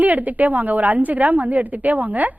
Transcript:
எடுத்துக்கிட்டே வாங்க. ஒரு 5 கிராம் வந்து எடுத்துக்கிட்டே வாங்க.